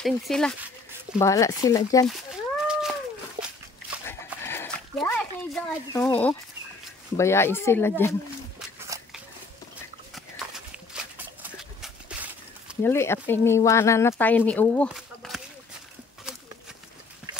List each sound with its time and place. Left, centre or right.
0.0 s speech: centre
2.7 s cat: centre
4.0 s dog: centre
7.2 s speech: centre
8.5 s a sound: centre
10.9 s horse: centre
12.8 s speech: centre